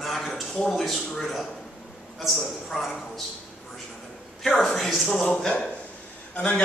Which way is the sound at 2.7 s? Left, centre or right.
Centre.